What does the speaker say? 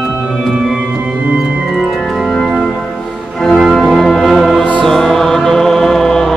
Großer.